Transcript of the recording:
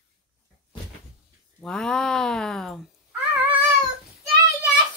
Wow.